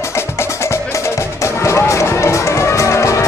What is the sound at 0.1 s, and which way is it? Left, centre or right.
Music, left.